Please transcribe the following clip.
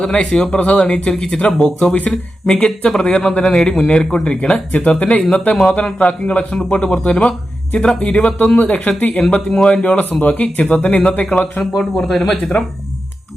ശിവപ്രസാദ് അണിയിച്ചൊരുക്കിയ ചിത്രം ബോക്സ് ഓഫീസിൽ മികച്ച പ്രതികരണം തന്നെ നേടി മുന്നേറിക്കൊണ്ടിരിക്കുകയാണ്. ചിത്രത്തിന്റെ ഇന്നത്തെ മാത്രം tracking collection report പുറത്തു വരുമ്പോൾ ചിത്രം 21,83,000 രൂപ സ്വന്തമാക്കി. ചിത്രത്തിന്റെ ഇന്നത്തെ കളക്ഷൻ റിപ്പോർട്ട് പുറത്തു വരുമ്പോൾ ചിത്രം.